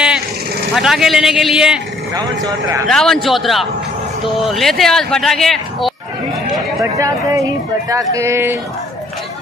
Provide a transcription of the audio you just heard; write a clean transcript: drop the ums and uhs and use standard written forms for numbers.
पटाखे लेने के लिए रावण चौतरा। तो लेते हैं आज पटाखे और पटाखे ही पटाखे।